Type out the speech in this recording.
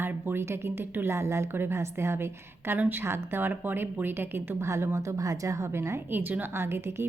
আর বড়িটা কিন্তু একটু লাল লাল করে ভাজতে হবে, কারণ শাক দেওয়ার পরে বড়িটা কিন্তু ভালো মতো ভাজা হবে না, এই জন্য আগে থেকেই।